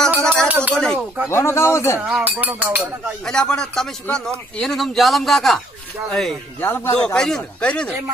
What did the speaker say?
ગોણો ગાવો છે. હા, ગોણો ગાવો. એટલે પણ તમે શું કામ નામ? એનું નામ જાલમ કાકા. જાલમ કાકા. કર્યું ને, કર્યું ને.